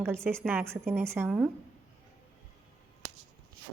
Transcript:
కలిసి స్నాక్స్ తినేసాము.